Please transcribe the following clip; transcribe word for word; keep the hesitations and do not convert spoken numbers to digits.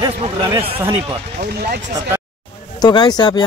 Facebook Ramesh Sahni पर। तो guys आप।